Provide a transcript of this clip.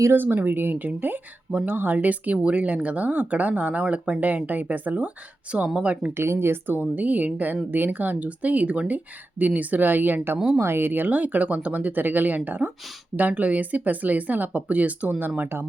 ఈరోజు మన వీడియో ఏంటంటే, మొన్న హాలిడేస్కి ఊరెళ్ళాను కదా! అక్కడ నాన్న వాళ్ళకి పండాయంట ఈ పెసలు. సో, అమ్మ వాటిని క్లీన్ చేస్తూ ఉంది. దేనికా అని చూస్తే ఇదిగోండి దీన్ని ఇసురాయి అంటాము మా ఏరియాలో. ఇక్కడ కొంతమంది తిరగలి అంటారు. దాంట్లో వేసి పెసలేసి అలా పప్పు చేస్తూ ఉందనమాట.